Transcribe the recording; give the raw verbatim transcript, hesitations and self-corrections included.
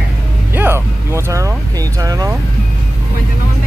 Yeah. You wanna turn it on? Can you turn it on?